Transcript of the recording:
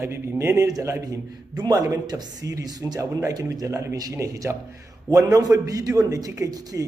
Mene jalabihim? Duk malaman tafsiri sun ce abin da ake nufi jalabihim shine hijab. Wannan fa bidiyon da kike.